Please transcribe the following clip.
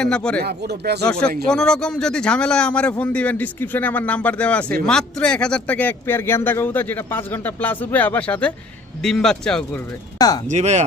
না পরে। না, কোনো প্যাচ দর্শক, কোন রকম যদি ঝামেলা হয় আমারে ফোন দিবেন, ডিসক্রিপশনে আমার নাম্বার দেওয়া আছে। মাত্র 1000 টাকা এক পেয়ার গেন্দা কবুতর, যেটা 5 ঘন্টা প্লাস উঠবে, আবার সাথে ডিম বাচ্চাও করবে। জি ভাইয়া।